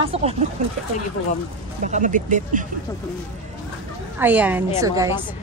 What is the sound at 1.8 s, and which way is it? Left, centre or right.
Speech, right.